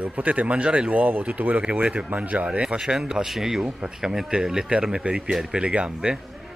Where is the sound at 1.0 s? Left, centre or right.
Right.